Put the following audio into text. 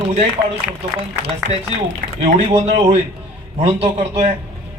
उद्याही पाडू शकतो, पण रस्त्याची एवढी गोंधळ होईल म्हणून तो करतोय.